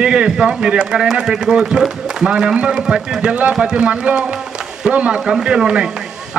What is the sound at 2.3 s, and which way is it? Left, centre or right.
A man's voice, centre.